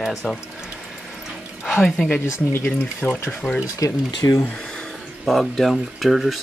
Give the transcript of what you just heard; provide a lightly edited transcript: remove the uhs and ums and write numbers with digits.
So I think I just need to get a new filter for it. It's getting too bogged down with dirt or